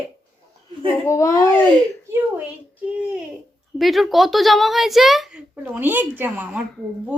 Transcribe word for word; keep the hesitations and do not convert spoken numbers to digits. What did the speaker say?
ভগবান, কি হয়েছে? বেটুর কত জামা হয়েছে। বলে অনেক জামা আমার পরবো।